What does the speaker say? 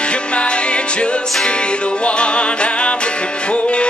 You might just be the one I'm looking for.